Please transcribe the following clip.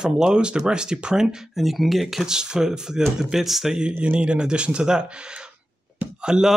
From Lowe's, the rest you print, and you can get kits for the bits that you need in addition to that. I love